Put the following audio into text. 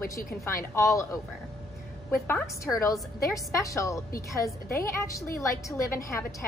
Which you can find all over. With box turtles, they're special because they actually like to live in habitats.